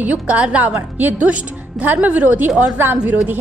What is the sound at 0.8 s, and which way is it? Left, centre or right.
A woman's voice, right.